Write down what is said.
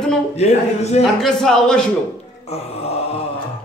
ነው። የሄድክ ጊዜ አርገሳ አዋሽ ነው።